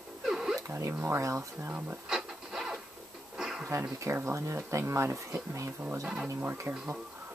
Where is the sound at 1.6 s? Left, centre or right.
Right.